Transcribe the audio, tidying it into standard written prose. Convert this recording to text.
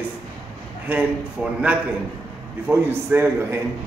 Hen for nothing. Before you sell your hen,